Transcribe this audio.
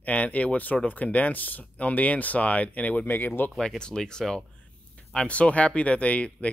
And it would sort of condense on the inside, and it would make it look like it's Leak Cell. I'm so happy that they